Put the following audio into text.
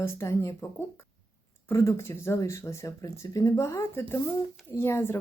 Останні покупки. Продуктів залишилося, в принципі, небагато, тому я зробила.